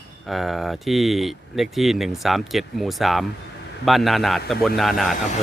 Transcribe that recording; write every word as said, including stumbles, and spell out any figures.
เอ่อที่เลขที่ หนึ่งสามเจ็ด หมู่ สาม บ้านนาหนาดตำบลนาหนาดอำเภอ